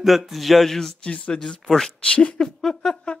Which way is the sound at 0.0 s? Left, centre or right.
Centre.